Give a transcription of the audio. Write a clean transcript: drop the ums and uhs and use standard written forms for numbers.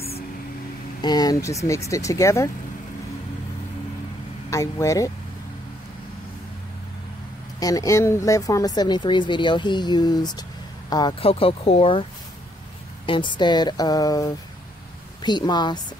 And just mixed it together. I wet it. And in Lead Farmer 73's video, he used coco coir instead of peat moss.